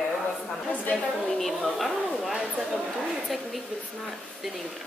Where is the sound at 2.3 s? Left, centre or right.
Centre.